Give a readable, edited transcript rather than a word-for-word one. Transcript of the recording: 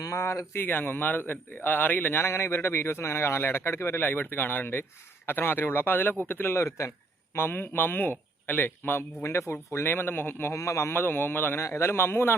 MRC gang, MR അറിയില്ല. ഞാൻ അങ്ങനെ ഇവരുടെ വീഡിയോസ് ഒന്നും അങ്ങനെ കാണാറില്ല. ഇടയ്ക്കിടയ്ക്ക് ഇവരുടെ ലൈവ് എടുത്ത് കാണാറുണ്ട്, അത്ര മാത്രമേ ഉള്ളൂ. അപ്പോൾ അതിലെ കൂട്ടത്തിലുള്ള ഒരുത്തൻ മമ്മു അല്ലേ, ഇവന്റെ ഫുൾ നെയിം എന്താ, മമ്മദോ മുഹമ്മദോ അങ്ങനെ ഏതായാലും മമ്മു എന്നാണ്.